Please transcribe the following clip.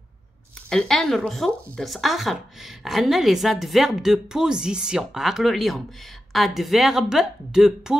الآن نروحوا درس آخر، عندنا les adverbes de position، عقلوا عليهم، adverbes de.